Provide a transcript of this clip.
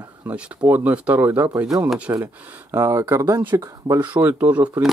Значит, по 1/2, да, пойдем вначале. Карданчик большой тоже, в принципе.